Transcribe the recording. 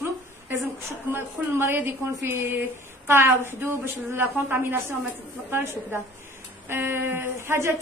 لازم كل مريض يكون في قاعة وحده باش la contamination ما تتنقلش وكذا. حاجة.